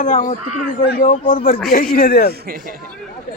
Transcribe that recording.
அவன் துக்குலுக்கு எங்கேயோ போது பாரு, ஜெயிக்கிறது.